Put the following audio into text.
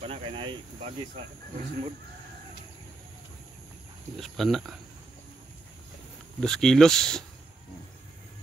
Pana kay naay bagi sa simod. Dos pana. 2 kilos.